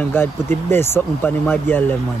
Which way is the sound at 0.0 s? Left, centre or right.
Centre.